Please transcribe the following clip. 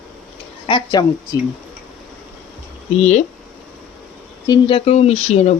1 চামচ চিনি দিয়ে চিনিটাকেও মিশিয়ে নেব।